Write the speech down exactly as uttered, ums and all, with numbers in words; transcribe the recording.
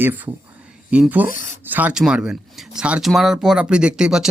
F O info search মারবেন। Search মারার পর আপনি দেখতেই পাচ্ছেন।